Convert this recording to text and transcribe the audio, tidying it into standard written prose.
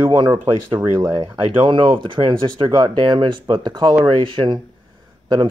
Do want to replace the relay. I don't know if the transistor got damaged, but the coloration that I'm